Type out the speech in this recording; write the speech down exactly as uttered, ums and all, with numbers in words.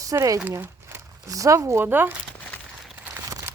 Безпосередньо з завода.